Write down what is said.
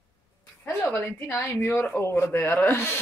Hello Valentina, I'm your order.